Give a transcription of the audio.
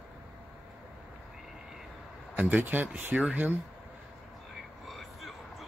And they can't hear him?